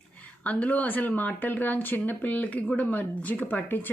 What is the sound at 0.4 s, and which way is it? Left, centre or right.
A woman's voice, left.